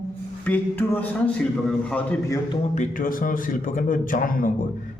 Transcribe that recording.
পেট্রোরসায়ন শিল্পকেন্দ্র, ভারতের বৃহত্তম পেট্রোরসায়ন শিল্পকেন্দ্র জামনগর।